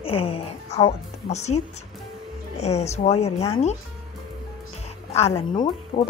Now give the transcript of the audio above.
عقد بسيط صغير يعني على النول.